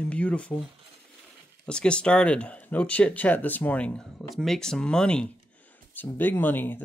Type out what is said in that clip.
Beautiful. Let's get started. No chit chat this morning. Let's make some money. Some big money.